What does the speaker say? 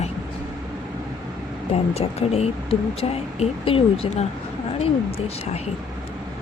त्यांच्याकडे तुमच्या एक योजना आणि उद्देश आहेत.